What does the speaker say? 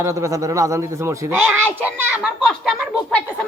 তো বেচা ধরেন আজান দিতেছে মসজিদে। এই আইছেন না, আমার কষ্ট আমার বুক ফাটতেছে।